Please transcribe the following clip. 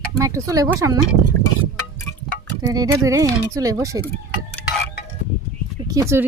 মা একটু চুলে বসাম না, তো এটা ধরে আমি চুলে বসে দিই খিচুড়ি।